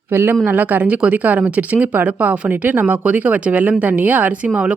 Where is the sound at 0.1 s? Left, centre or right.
Right.